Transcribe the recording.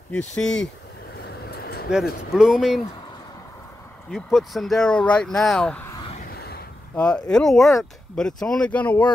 You see that it's blooming. You put Sendero right now, it'll work, but it's only going to work.